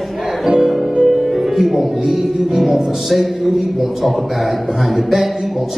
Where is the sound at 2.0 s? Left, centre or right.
Centre.